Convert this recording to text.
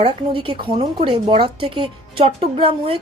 বরাক নদীকে খনন করে বরাক থেকে চট্টগ্রাম হয়ে।